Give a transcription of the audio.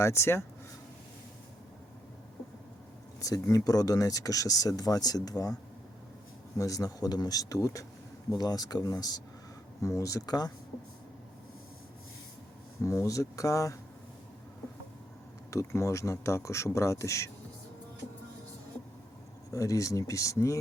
Це Дніпро-Донецьке шосе 22. Ми знаходимось тут. Будь ласка, в нас музика. Музика. Тут можна також обрати ще різні пісні.